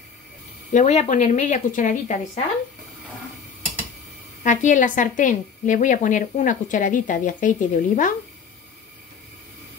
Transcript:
Le voy a poner media cucharadita de sal. Aquí en la sartén le voy a poner una cucharadita de aceite de oliva.